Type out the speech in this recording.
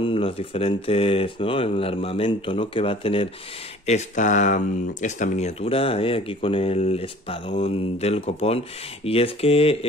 Los diferentes, ¿no? El armamento, ¿no? Que va a tener esta miniatura, ¿eh? Aquí con el espadón del copón. Y es que